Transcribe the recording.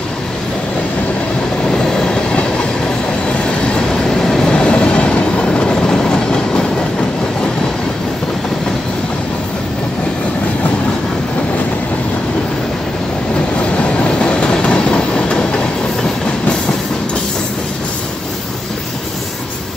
(no speech)